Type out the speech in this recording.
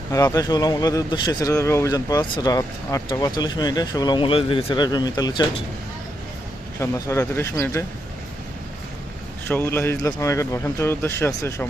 রাতে শৌলা মোল্লাদের উদ্দেশ্যে ছেড়ে যাবে অভিযান 5, রাত 8টা 45 মিনিটে শৌলা মোল্লাদের দিকে ছেড়ে আসবে মিতালি 4, সন্ধ্যা 6টা 30 মিনিটে। শৌলা হিজলা থানাঘাট ভাসানচরের উদ্দেশ্যে আছে।